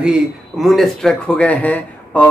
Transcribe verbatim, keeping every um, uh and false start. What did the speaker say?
भी moon struck हो गए हैं।